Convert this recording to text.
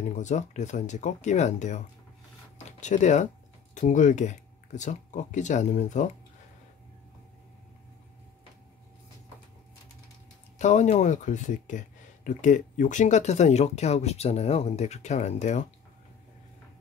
거죠. 그래서 이제 꺾이면 안 돼요. 최대한 둥글게, 그죠? 꺾이지 않으면서 타원형을 그릴 수 있게. 이렇게 욕심 같아서는 이렇게 하고 싶잖아요. 근데 그렇게 하면 안 돼요.